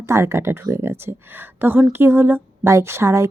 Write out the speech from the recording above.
তার কাটা ঢুকে গেছে। তখন কি হলো, বাইক সারাই।